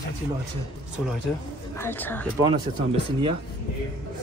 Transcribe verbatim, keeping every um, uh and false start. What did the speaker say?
Die Leute. So, Leute. Alter. Wir bauen das jetzt noch ein bisschen hier.